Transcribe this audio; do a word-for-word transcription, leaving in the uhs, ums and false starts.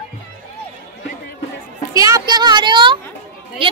क्या आप क्या खा रहे हो? ये।